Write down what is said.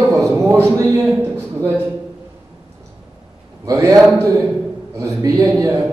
Возможные, так сказать, варианты разбиения.